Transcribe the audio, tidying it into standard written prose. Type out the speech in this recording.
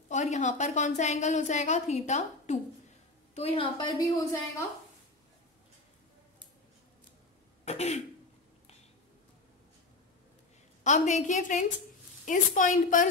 और यहाँ पर कौन सा एंगल हो जाएगा, थीटा 2, तो यहाँ पर भी हो जाएगा। अब देखिए फ्रेंड्स, इस पॉइंट पर।